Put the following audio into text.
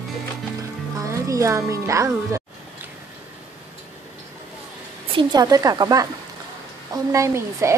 Đó, thì mình đã hướng dẫn. Xin chào tất cả các bạn. Hôm nay mình sẽ